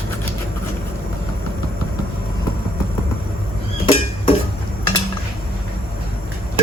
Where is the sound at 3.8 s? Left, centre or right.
Centre.